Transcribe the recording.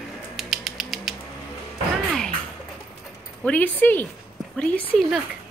Hi. What do you see? What do you see? Look.